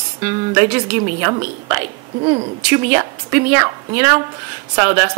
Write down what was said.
They just give me yummy, like, chew me up, spit me out, you know? So that's